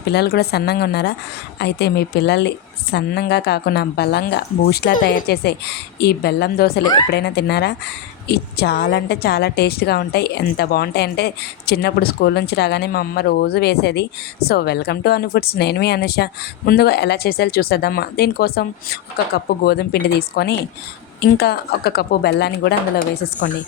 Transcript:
పిల్లలు కూడా సన్నంగా ఉన్నారా? అయితే మీ పిల్లల్ని సన్నంగా కాకుండా బలంగా బూస్ట్లా తయారు చేసే ఈ బెల్లం దోశలు ఎప్పుడైనా తిన్నారా? ఇది చాలా అంటే చాలా టేస్ట్గా ఉంటాయి. ఎంత బాగుంటాయి అంటే చిన్నప్పుడు స్కూల్ నుంచి రాగానే మా అమ్మ రోజు వేసేది. So welcome to Anu foods, నేను మీ అనుష. ముందుగా ఎలా చేసేయాలో చూసేద్దామా. దీనికోసం ఒక కప్పు గోధుమ పిండి తీసుకొని ఇంకా ఒక కప్పు బెల్లాన్ని కూడా అందులో వేసేసుకోండి.